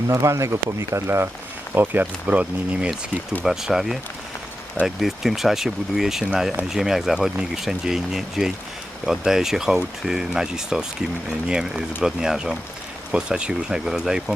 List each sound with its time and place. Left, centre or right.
0.1 s speech: right
1.7 s speech: right
3.4 s speech: centre
4.9 s speech: centre